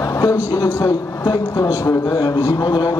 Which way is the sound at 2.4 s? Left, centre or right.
Left.